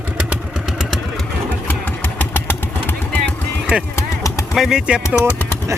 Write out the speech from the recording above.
ไม่มีเจ็บตูด